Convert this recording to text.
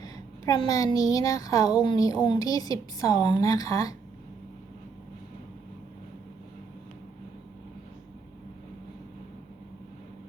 ประมาณนี้นะคะ องค์นี้องค์ที่12นะคะ